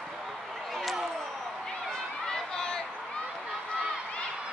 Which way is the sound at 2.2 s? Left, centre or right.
Centre.